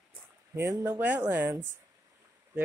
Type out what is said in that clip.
In the wetlands.